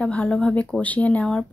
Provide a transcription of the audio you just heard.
ভালোভাবে কষিয়ে নেওয়ার।